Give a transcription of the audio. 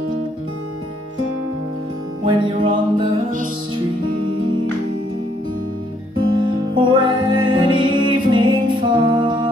When you're on the street, when evening falls.